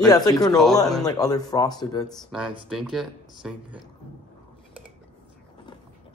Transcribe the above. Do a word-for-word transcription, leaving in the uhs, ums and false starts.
Yeah, it's like peach cobbler. granola and then like other frosted bits. Nice. Dink it, sink it.